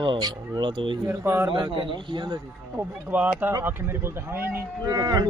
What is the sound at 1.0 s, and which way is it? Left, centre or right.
Speech, right.